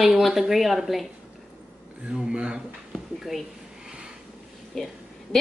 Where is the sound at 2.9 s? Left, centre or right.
Centre.